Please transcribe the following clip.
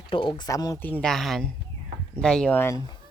Tuog sa among tindahan. Dayon.